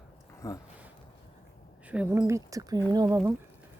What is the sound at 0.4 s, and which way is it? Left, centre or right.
Speech, centre.